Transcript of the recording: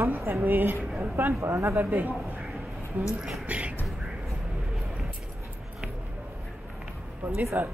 And we will plan for another day. Police are